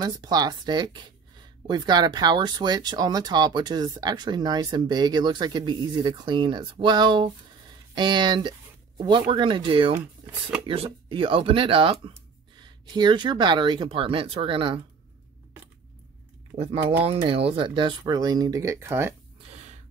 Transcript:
Is plastic. We've got a power switch on the top, which is actually nice and big. It looks like it'd be easy to clean as well. And what we're going to do, you open it up. Here's your battery compartment. So we're going to, with my long nails that desperately need to get cut,